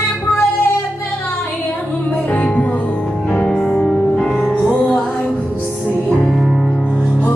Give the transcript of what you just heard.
Breath that I am able, oh, I will sing.